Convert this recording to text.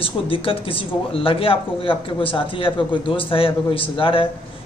इसको दिक्कत किसी को लगे आपको कि आपके कोई साथी है, आपका कोई दोस्त है या फिर कोई रिश्तेदार है।